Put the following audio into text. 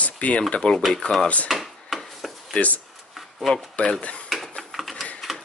BMW cars, this lock belt.